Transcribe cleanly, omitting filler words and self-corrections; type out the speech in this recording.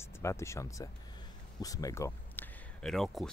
Z 2008 roku.